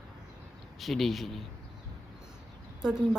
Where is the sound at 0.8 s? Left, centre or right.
Centre.